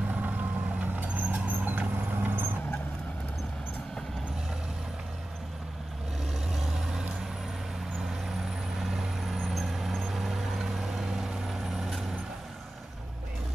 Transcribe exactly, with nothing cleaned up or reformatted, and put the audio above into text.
(no speech)